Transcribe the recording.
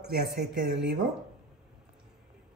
De aceite de olivo.